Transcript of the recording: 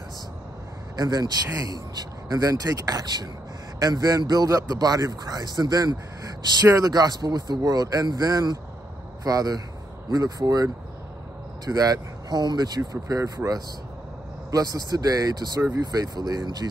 And then change, and then take action, and then build up the body of Christ, and then share the gospel with the world. And then, Father, we look forward to that home that you've prepared for us. Bless us today to serve you faithfully in Jesus'